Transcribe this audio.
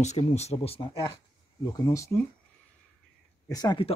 Nos ke mustra bosnan ègt loke nos tin. Esaki ta.